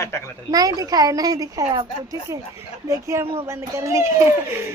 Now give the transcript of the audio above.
नहीं दिखाए, नहीं दिखाए आपको, ठीक है। देखिए, हम मुंह बंद कर लिए।